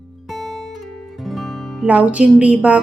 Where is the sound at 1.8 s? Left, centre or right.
Centre.